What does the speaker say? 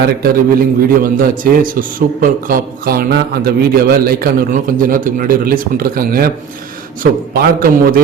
Character revealing video வந்தாச்சு. So super காப்க்கான அந்த வீடியோவை லைக்கா நிறுவனம் கொஞ்ச நேரத்துக்கு முன்னாடி ரிலீஸ் பண்ணிருக்காங்க. ஸோ பார்க்கும் போதே.